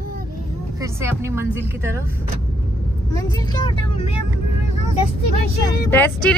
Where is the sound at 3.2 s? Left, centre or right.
Centre.